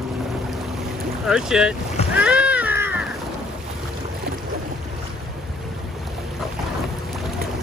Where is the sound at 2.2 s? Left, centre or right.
Centre.